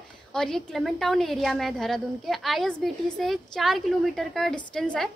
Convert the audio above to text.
और ये Clement town area में है देहरादून के। ISBT से 4 किलोमीटर का डिस्टेंस है।